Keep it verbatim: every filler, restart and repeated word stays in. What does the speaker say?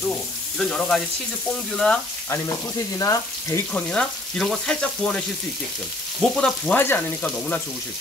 이런 여러 가지 치즈 퐁듀나 아니면 소세지나 베이컨이나 이런 거 살짝 구워내실 수 있게끔, 무엇보다 부하지 않으니까 너무나 좋으실.